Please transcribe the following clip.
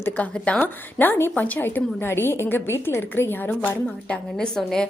அதுக்காகத்தான் நானே பஞ்சாயத்து முன்னாடி எங்க வீட்டில் இருக்கிற யாரும் வரமாட்டாங்கன்னு சொன்னேன்.